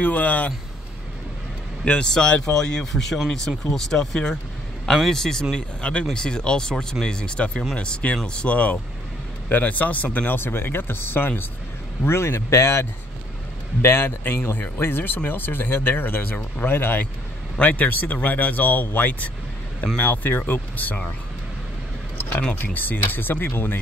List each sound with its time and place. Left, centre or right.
0.0 s speech: left
1.9 s speech: centre; by 12.8 s left
13.8 s speech: left
22.6 s speech: left